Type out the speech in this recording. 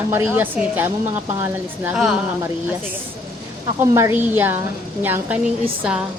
Marias ni kay among mga pangalan is naging mga Marias. Ako Maria, nya ang kaning isa.